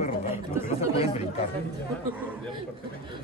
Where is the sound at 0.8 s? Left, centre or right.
Centre.